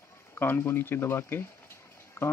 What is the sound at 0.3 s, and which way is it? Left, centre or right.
Speech, left.